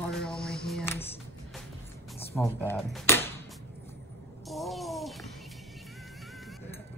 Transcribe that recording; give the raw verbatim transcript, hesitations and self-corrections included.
Water on my hands. It smells bad. Oh.